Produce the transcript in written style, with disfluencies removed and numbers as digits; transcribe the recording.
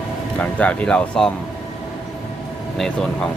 หลังจากที่เราซ่อม ในส่วนของ